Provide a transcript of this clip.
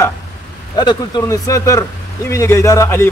Это культурный центр имени Гейдара Алиева.